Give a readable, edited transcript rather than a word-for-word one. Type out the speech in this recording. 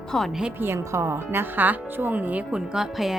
ผ่อนให้เพียงพอนะคะ ช่วงนี้คุณก็พยา